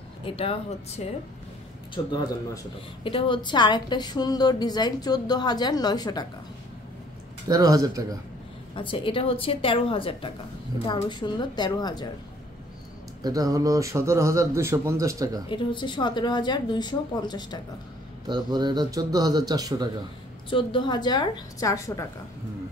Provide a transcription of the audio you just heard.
এটা হচ্ছে 14,900 টাকা। এটা হচ্ছে আরেকটা সুন্দর ডিজাইন, 14,900 টাকা। 13,000 টাকা। আচ্ছা, এটা হচ্ছে 13,000 টাকা। এটা আরো সুন্দর, 13,000। এটা হলো 17,250 টাকা। এটা হচ্ছে 17,250 টাকা। তারপরে এটা 14,400 টাকা। 14,400 টাকা।